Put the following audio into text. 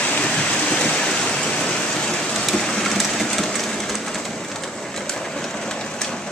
(no speech)